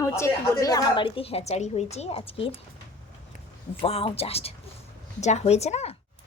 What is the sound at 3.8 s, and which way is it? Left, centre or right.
Speech, centre.